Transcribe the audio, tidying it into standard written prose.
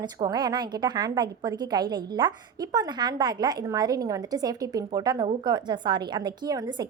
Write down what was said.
வச்சுக்கோங்க. ஏன்னா என்கிட்ட ஹேண்ட்பேக் இப்போதைக்கு கையில் இல்லை. இப்போ அந்த ஹேண்ட்பேக்கில் இது மாதிரி நீங்கள் வந்துட்டு சேஃப்டி பின் போட்டு அந்த அந்த கீயை வந்து.